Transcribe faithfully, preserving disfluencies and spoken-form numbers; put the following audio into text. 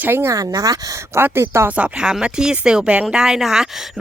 ช้งานนะคะ ก็ติดต่อสอบถามมาที่เซลแบงค์ได้นะคะ